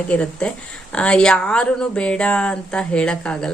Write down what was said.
ಇರುತ್ತೆ. ಯಾರೂ ಬೇಡ ಅಂತ ಹೇಳಕ್ಕಾಗಲ್ಲ.